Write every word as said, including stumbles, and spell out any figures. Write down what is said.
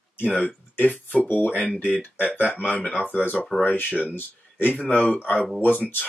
You know, if football ended at that moment after those operations, even though I wasn't